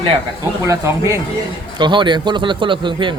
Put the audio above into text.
แล้วก็ตกคนละสองเพลง ของเฮาเดี๋ยวคนละเครื่องเพลง